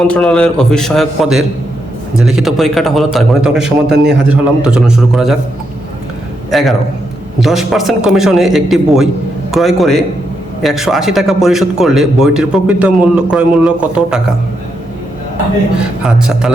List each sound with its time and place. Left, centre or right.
0.1 s a man's voice: centre
3.9 s a man's voice: right
4.3 s a man's voice: centre
6.5 s a man's voice: centre
15.8 s a man's voice: centre